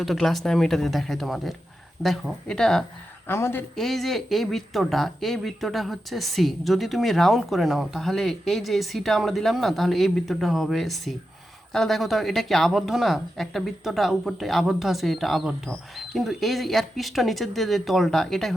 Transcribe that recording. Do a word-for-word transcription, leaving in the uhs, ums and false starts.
তো গ্লাস নাই, আমি এটা দিয়ে দেখাই তোমাদের। দেখো, এটা আমাদের এই যে এই বৃত্তটা, এই বৃত্তটা হচ্ছে সি। যদি তুমি রাউন্ড করে নাও, তাহলে এই যে সিটা আমরা দিলাম না, তাহলে এই বৃত্তটা হবে সি। তাহলে দেখো তো, এটা কি আবদ্ধ না? একটা বৃত্তটা উপরটা আবদ্ধ আছে, এটা আবদ্ধ। কিন্তু এই যে এর পৃষ্ঠ নিচের দিয়ে যে তলটা, এটাই।